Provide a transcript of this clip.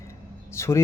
ছুরি।